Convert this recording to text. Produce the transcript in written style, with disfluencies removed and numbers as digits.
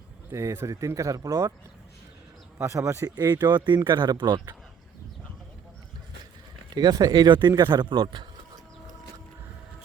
Sorry 3 কাঠার plot. পাশাপাশি এইটাও 3 কাঠার plot, ঠিক আছে? এইটাও 3 কাঠার প্লট।